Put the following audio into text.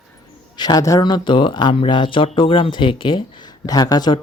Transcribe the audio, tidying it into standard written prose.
সাধারণত আমরা চট্টগ্রাম থেকে ঢাকা।